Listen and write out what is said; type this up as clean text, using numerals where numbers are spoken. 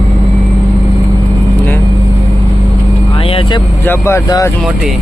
ને અહીંયા છે જબરદસ્ત મોટી.